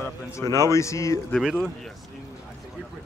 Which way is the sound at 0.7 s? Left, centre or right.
Left.